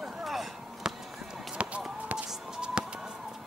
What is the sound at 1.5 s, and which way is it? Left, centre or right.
Run, centre.